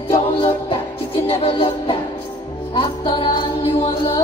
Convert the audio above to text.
Don't look back, you can never look back. I thought I knew what love.